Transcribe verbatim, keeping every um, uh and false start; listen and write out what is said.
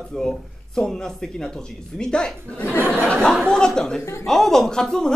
ツオ、そんな素敵な土地に住みたい。願望だったのね。青葉もカツオも。